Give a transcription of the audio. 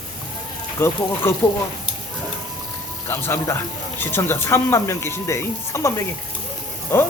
거포고 거포고 감사합니다. 시청자 3만 명 계신데 3만 명이.